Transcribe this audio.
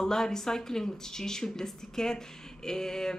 لها recycling، ما تشتريش في بلاستيكات.